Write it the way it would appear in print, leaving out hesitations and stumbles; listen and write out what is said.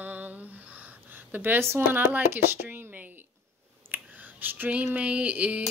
The best one I like is Streamate. Streamate